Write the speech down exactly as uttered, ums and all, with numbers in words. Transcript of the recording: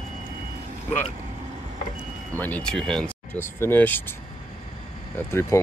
But I might need two hands. Just finished at three point.